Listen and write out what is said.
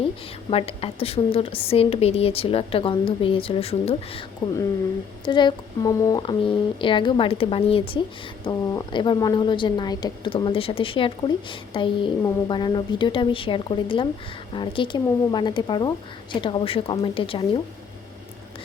But এত সুন্দর Saint বেরিয়েছিল, একটা গন্ধ বেরিয়েছিল সুন্দর খুব। তো যাই হোক, মোমো আমি এর আগেও বাড়িতে বানিয়েছি, তো এবার মনে হলো যে না, এটা একটু তোমাদের সাথে শেয়ার করি, তাই মোমো বানানোর ভিডিওটা আমি শেয়ার করে দিলাম। আর কে কে মোমো বানাতে পারো সেটা অবশ্যই কমেন্টে জানিও।